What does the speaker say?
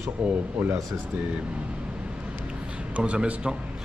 O las, ¿cómo se llama esto?